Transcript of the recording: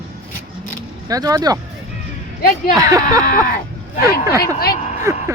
ખેંચવા દ્યો. એ જાય.